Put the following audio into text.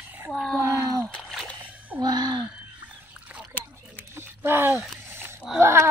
Wow. Wow. Wow. Wow.